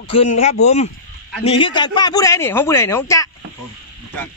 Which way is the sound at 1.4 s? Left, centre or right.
Centre.